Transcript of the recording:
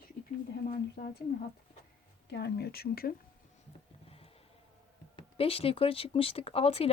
Şu ipimi de hemen düzelteyim, rahat gelmiyor çünkü. 5 ile yukarı çıkmıştık. 6 ile.